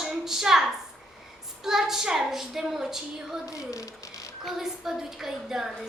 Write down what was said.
Час з плачем ждемо тії години, коли спадуть кайдани.